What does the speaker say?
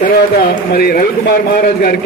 తర్వాత మరి రవికుమార్ మహారాజ్ గారికి.